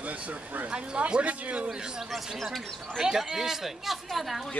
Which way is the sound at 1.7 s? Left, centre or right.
Centre.